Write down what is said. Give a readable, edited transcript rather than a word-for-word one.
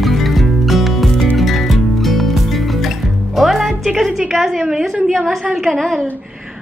Hola chicos y chicas, bienvenidos un día más al canal.